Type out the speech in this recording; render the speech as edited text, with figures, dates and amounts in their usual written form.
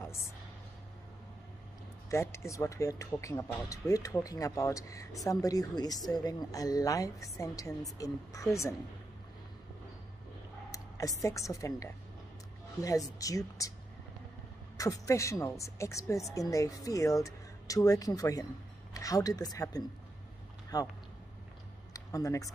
That is what we are talking about. We're talking about somebody who is serving a life sentence in prison, a sex offender who has duped professionals, experts in their field, to working for him. How did this happen? How? On the next.